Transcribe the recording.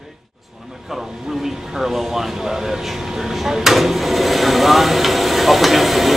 This one, I'm going to cut a really parallel line to that edge. Turn it on, up against the blue.